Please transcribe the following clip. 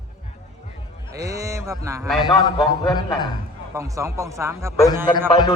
เอ๊ะครับหนา ในนอนของเพิ่นน่ะ ป่องสองป่องสามครับ เบิ่งกันไป.